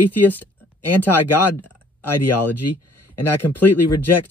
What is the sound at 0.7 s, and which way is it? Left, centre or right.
Speech, left.